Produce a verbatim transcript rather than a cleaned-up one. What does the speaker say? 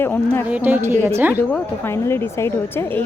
অন্য এক এটাই ঠিক আছে। দেবো। তো ফাইনালি ডিসাইড হয়েছে এই।